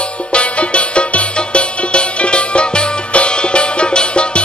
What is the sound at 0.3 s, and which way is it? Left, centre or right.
Music, left.